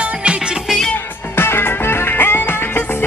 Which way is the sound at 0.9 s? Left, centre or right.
Left.